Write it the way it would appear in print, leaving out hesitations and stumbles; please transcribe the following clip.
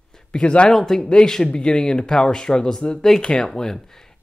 Because I don't think they should be getting into power struggles that they can't win.